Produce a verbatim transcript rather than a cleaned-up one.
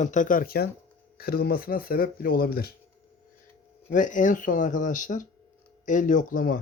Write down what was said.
Takarken kırılmasına sebep bile olabilir. Ve en son arkadaşlar, el yoklama.